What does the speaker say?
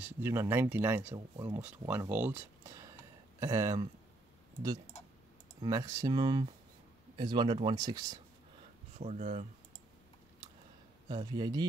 0.99, so almost 1 volt. The maximum is 1.16 for the VID.